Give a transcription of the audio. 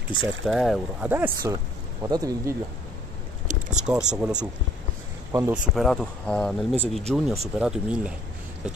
27 euro. Adesso guardatevi il video scorso, quello su quando ho superato nel mese di giugno, ho superato i 1100.